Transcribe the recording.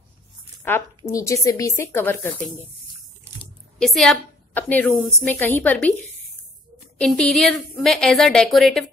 आप नीचे से भी इसे कवर कर देंगे। इसे आप अपने रूम्स में कहीं पर भी इंटीरियर में as a decorative.